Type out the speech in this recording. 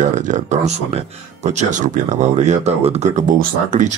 4350 રૂપિયાના ભાવ રહ્યા હતા. વધઘટ બહુ સાંકડી છે.